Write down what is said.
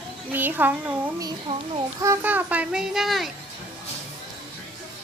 หมีของหนูหมีของหนูพ่อก็เอาไปไม่ได้